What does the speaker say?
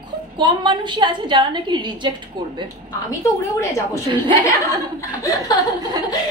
খুব কম মানুষই আছে যারা নাকি রিজেক্ট করবে। আমি তো উড়ে উড়ে যাবো শুনলে।